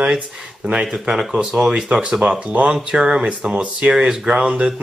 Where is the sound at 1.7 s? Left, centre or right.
Right.